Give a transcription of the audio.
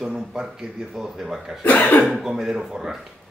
En un parque 10 o 12 vacas, en un comedero forraje.